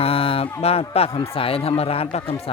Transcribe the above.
บ้านป้าคำใสนะมาร้านป้าคำใส